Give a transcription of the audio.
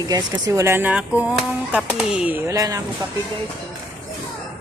Guys, kasi wala na akong kape. Wala na akong kape, guys.